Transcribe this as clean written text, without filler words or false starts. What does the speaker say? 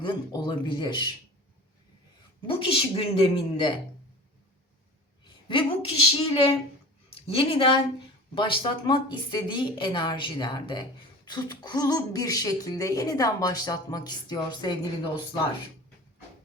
Olabilir. Bu kişi gündeminde ve bu kişiyle yeniden başlatmak istediği enerjilerde tutkulu bir şekilde yeniden başlatmak istiyor sevgili dostlar.